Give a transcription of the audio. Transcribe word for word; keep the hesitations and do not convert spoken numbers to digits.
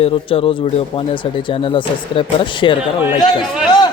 रोजच्या रोज व्हिडिओ पाहण्यासाठी चॅनलला सबस्क्राईब करा, शेअर करा, लाईक करा.